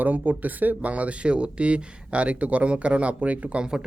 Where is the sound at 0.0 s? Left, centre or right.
Right.